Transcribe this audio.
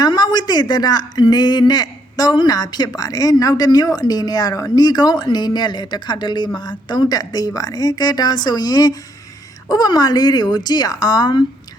နာမဝိသေသနအနေနဲ့သုံးတာဖြစ်ပါတယ်။နောက်တစ်မျိုးအနေနဲ့ကတော့နိဂုံးအနေနဲ့လည်းတစ်ခါတလေမှာသုံးတတ်သေးပါတယ်။ကဲဒါဆိုရင်ဥပမာလေးတွေကိုကြည့်အောင်။